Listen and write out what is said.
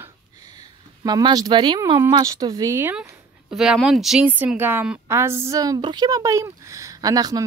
ממש דברים ממש טובים והמון ג'ינסים גם, אז ברוכים הבאים. אנחנו